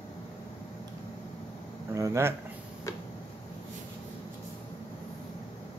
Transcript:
Other than that,